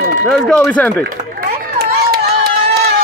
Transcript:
Let's go, Vicente.